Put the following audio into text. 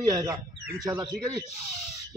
آئے گا انشاءاللہ، ٹھیک ہے جی۔